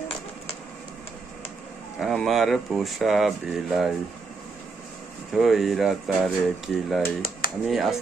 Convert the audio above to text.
আমার পোষা বিলাই ধইরা তারে কিলাই। আমি।